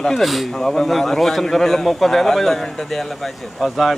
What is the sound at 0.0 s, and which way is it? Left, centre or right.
Speech, centre.